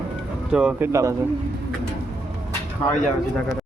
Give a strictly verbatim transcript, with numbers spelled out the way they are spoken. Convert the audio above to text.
જો કેટલા છે, આવી જાવ સીધા ઘરે.